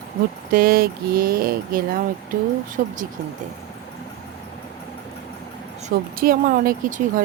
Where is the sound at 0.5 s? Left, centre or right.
Right.